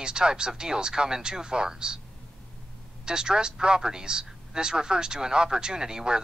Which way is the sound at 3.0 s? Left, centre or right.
Centre.